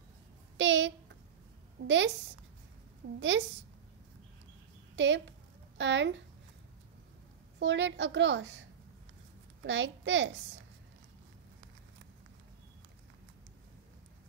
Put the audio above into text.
Take this tip and fold it across like this.